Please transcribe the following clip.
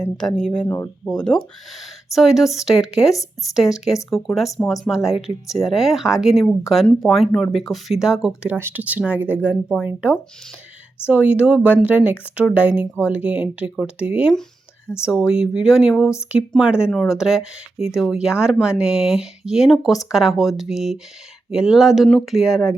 ಅಂತ ನೀವೇ ನೋಡ್ಬೋದು. ಸೊ ಇದು stair case. Stair ಕೇಸ್ಗೂ ಕೂಡ small small light ಇಡ್ಸಿದ್ದಾರೆ. ಹಾಗೆ ನೀವು ಗನ್ ಪಾಯಿಂಟ್ ನೋಡಬೇಕು, ಫಿದಾಗಿ ಹೋಗ್ತೀರಾ, ಅಷ್ಟು ಚೆನ್ನಾಗಿದೆ gun point. So ಇದು ಬಂದರೆ ನೆಕ್ಸ್ಟು ಡೈನಿಂಗ್ ಹಾಲ್ಗೆ ಎಂಟ್ರಿ ಕೊಡ್ತೀವಿ. ಸೊ ಈ ವಿಡಿಯೋ ನೀವು ಸ್ಕಿಪ್ ಮಾಡದೆ ನೋಡಿದ್ರೆ ಇದು ಯಾರ ಮನೆ, ಏನಕ್ಕೋಸ್ಕರ ಹೋದ್ವಿ, ಎಲ್ಲದನ್ನು ಕ್ಲಿಯರಾಗಿ.